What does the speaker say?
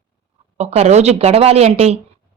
ఒకరోజు గడవాలి అంటే.